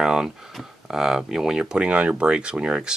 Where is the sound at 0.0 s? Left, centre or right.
Centre.